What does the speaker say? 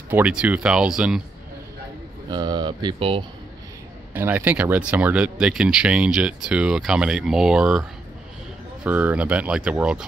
42,000 people. And I think I read somewhere that they can change it to accommodate more for an event like the World.